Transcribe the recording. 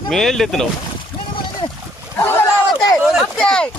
ಮೇಲ್ಡೆತ್ತು ನಾವು.